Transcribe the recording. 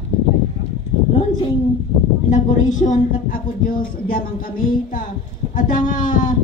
Launching inauguration ket Apo Dios, agyaman kami ta adda nga.